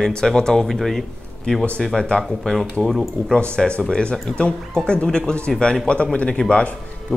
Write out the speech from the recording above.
Só vai voltar o vídeo aí que você vai estar acompanhando todo o processo, beleza? Então, qualquer dúvida que vocês tiverem, pode estar comentando aqui embaixo que eu